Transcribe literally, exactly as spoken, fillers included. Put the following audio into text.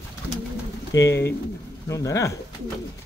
Thì luôn đó nè.